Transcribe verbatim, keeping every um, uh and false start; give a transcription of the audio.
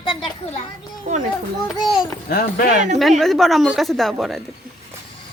খোলা। কোনে খোলা? হ্যাঁ, ব্যান্ড। ব্যান্ড বড় আম্মুর কাছে দাও, পড়াই দেবে।